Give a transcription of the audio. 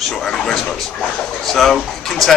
Short-handed raceboats. So it can take